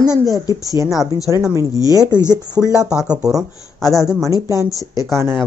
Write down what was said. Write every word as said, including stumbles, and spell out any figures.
அந்தந்த டிப்ஸ் என்ன அப்படின்னு சொல்லி நம்ம இன்றைக்கி A to Z ஃபுல்லாக பார்க்க போகிறோம். அதாவது மணி பிளான்ட்ஸுக்கான.